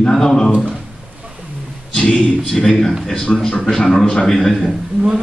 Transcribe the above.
O la otra. Sí, venga, es una sorpresa, no lo sabía ella.